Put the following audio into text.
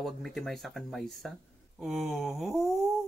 Awagmi ti maysa ken maysa. Oho.